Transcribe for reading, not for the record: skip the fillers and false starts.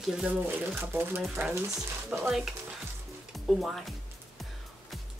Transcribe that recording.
Give them away to a couple of my friends, but like, why?